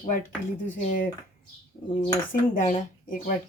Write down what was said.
વાટકી લીધું છે સિંગદાણા, એક વાટકી.